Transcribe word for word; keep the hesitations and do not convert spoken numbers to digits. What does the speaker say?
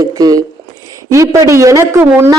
இப்படி எனக்கு முன்னால்.